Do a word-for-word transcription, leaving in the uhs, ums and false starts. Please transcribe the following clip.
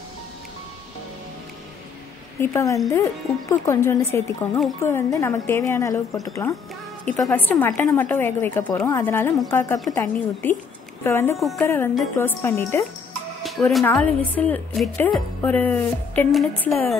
இப்போ வந்து உப்பு கொஞ்சோண்டு சேர்த்திக்கோங்க. உப்பு வந்து நமக்கு தேவையான அளவு போட்டுக்கலாம். இப்போ ஃபஸ்ட்டு மட்டனை மட்டும் வேக வைக்க போகிறோம். அதனால் முக்கால் கப்பு தண்ணி ஊற்றி இப்போ வந்து குக்கரை வந்து க்ளோஸ் பண்ணிவிட்டு ஒரு நாலு விசில் விட்டு ஒரு டென் மினிட்ஸில்.